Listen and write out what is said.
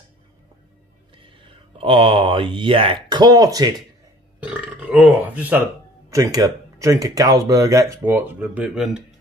Oh yeah, coated. Oh, I've just had a drink of Carlsberg Exports and.